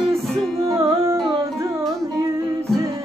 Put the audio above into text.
Sıladan yüze.